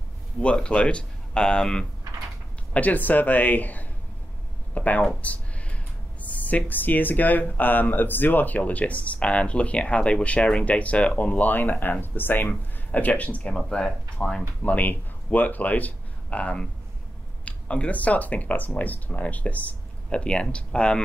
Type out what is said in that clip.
Workload. I did a survey about 6 years ago of zooarchaeologists and looking at how they were sharing data online, and the same objections came up there: time, money, workload. I'm going to start to think about some ways to manage this at the end.